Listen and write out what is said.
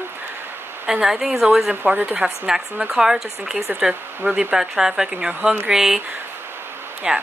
And I think it's always important to have snacks in the car just in case if there's really bad traffic and you're hungry. Yeah.